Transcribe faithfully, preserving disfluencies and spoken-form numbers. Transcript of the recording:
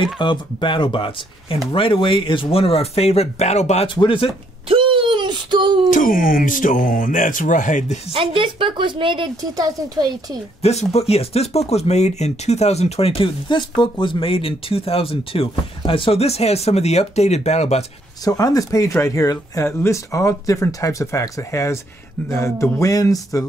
Of BattleBots. And right away is one of our favorite BattleBots. What is it? Tombstone! Tombstone, that's right. This, and this book was made in two thousand twenty-two. This book, yes, this book was made in two thousand twenty-two. This book was made in two thousand two. Uh, so this has some of the updated BattleBots. So on this page right here, uh, list all different types of facts. It has uh, the wins, the